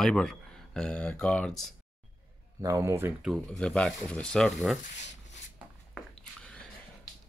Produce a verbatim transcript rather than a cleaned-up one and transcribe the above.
Fiber uh, cards. Now moving to the back of the server.